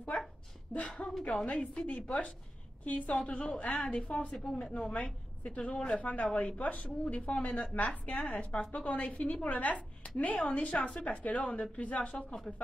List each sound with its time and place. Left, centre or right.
1.2 s a woman's voice: left
1.9 s a woman's voice: left
4.6 s a woman's voice: centre
4.9 s a woman's voice: left